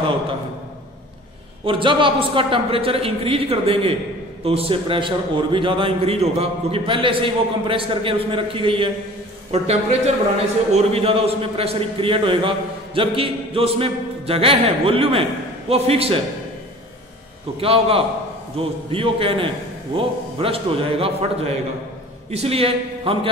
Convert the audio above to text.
होता है। और जब आप उसका टेम्परेचर इंक्रीज कर देंगे तो उससे प्रेशर और भी ज्यादा इंक्रीज होगा, क्योंकि पहले से ही वो कंप्रेस करके उसमें रखी गई है, और टेम्परेचर बढ़ाने से और भी ज्यादा उसमें प्रेशर क्रिएट होएगा, जबकि जो उसमें जगह है, वॉल्यूम है, वो फिक्स है। तो क्या होगा, जो do can है वो ब्रस्ट हो जाएगा, फट जाएगा। इसलिए हम क्या